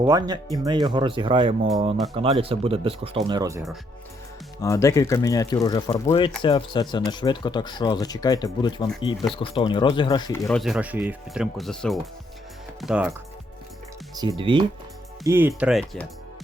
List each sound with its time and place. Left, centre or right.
0.0 s speech: centre
4.6 s speech: centre
10.6 s speech: centre
14.2 s speech: centre